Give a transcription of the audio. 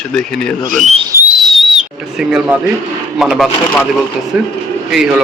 দেখে নিয়ে যাবেন। একটা সিঙ্গেল মাদি, মানে বাচ্চা মাদি বলতেছে। এই হলো।